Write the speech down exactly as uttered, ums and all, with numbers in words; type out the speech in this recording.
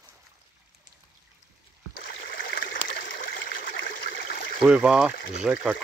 Pływa rzeka.